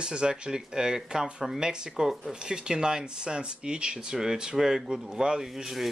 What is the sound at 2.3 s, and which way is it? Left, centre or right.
Speech, right.